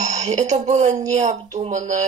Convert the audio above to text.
Это было необдуманно.